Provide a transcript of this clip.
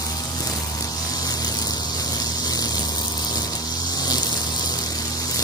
(no speech)